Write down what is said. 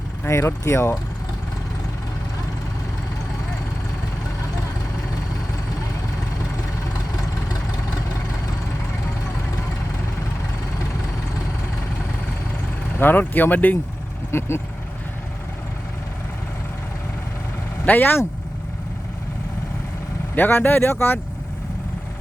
ให้รถเกี่ยว รอรถเกี่ยวมาดึง ได้ยัง เดี๋ยวก่อนเด้อเดี๋ยวก่อน